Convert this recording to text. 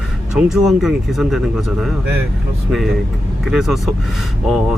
정주 환경이 개선되는 거잖아요. 네, 그렇습니다. 네, 그래서